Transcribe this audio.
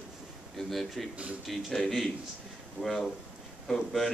in their treatment of detainees. Well, Hope Bernie.